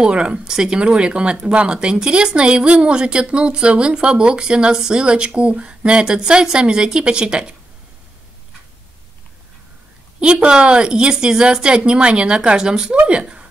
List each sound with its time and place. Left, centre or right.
0.0 s speech: right
10.2 s speech: centre